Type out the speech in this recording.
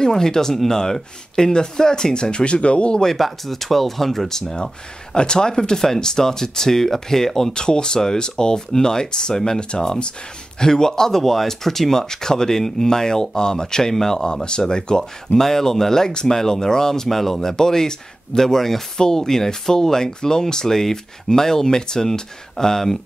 Anyone who doesn't know, in the 13th century, we should go all the way back to the 1200s now, a type of defence started to appear on torsos of knights, so men-at-arms, who were otherwise pretty much covered in mail armour, chainmail armour. So they've got mail on their legs, mail on their arms, mail on their bodies. They're wearing a full, you know, full-length, long-sleeved, mail mittened